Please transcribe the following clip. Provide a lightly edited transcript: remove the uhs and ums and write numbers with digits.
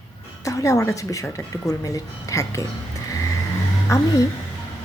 তাহলে আমার কাছে বিষয়টা একটু গোলমেলে ঠেকে। আমি।